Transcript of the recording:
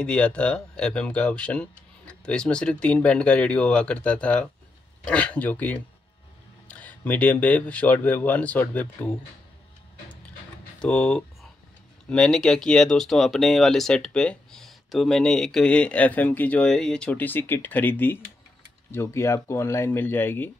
दिया था एफएम का ऑप्शन। तो इसमें सिर्फ 3 बैंड का रेडियो हुआ करता था, जो कि medium wave, short wave 1, short wave 2। तो मैंने क्या किया दोस्तों, अपने वाले सेट पे तो मैंने एक ये एफएम की जो है ये छोटी सी किट ख़रीदी, जो कि आपको ऑनलाइन मिल जाएगी।